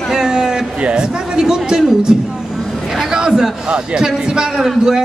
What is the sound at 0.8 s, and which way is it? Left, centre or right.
A man's voice, right.